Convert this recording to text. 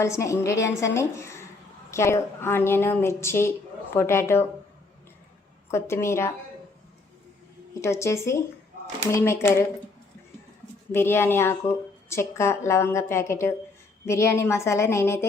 కావాల్సిన ఇంగ్రీడియంట్స్ అన్నీ carrot, onion, మిర్చి, పొటాటో, కొత్తిమీర, ఇటు వచ్చేసి మిల్ మేకర్, బిర్యానీ ఆకు, చెక్క, లవంగ ప్యాకెట్, బిర్యానీ మసాలా. నేనైతే.